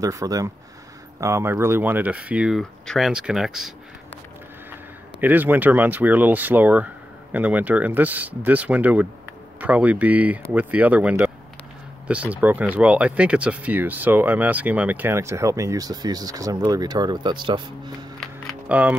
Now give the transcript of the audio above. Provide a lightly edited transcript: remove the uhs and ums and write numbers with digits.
For them. I really wanted a few transconnects. It is winter months. We are a little slower in the winter, and this window would probably be with the other window. This one's broken as well. I think it's a fuse, so I'm asking my mechanic to help me use the fuses because I'm really retarded with that stuff.